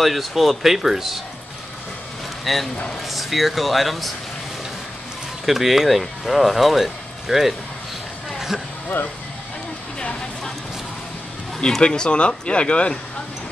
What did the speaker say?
Just full of papers. And spherical items. Could be anything. Oh, a helmet. Great. Hello. You picking someone up? Yeah, go ahead.